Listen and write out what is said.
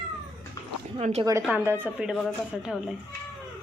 आमच्याकडे तांदळाचं पीठ बघा कसं ठेवलंय.